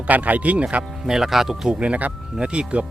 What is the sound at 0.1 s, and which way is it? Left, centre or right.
Speech, right.